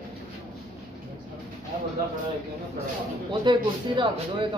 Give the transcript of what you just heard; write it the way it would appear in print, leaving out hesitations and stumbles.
اوتھے کرسی رکھ دو اک۔